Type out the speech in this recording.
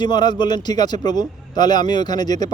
মহারাজ বললেন, ঠিক আছে প্রভু, তাহলে আমি ওইখানে যেতে।